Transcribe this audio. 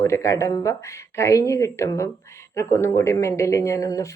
ഒരു കടമ്പ കഴിഞ്ഞ് കിട്ടുമ്പം എനിക്കൊന്നും കൂടി മെന്റലി ഞാനൊന്ന്.